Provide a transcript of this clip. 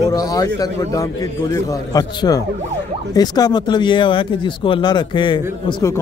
और आज तक वो डाम की गोली खा रहे हैं। अच्छा, इसका मतलब ये हुआ कि जिसको अल्लाह रखे उसको।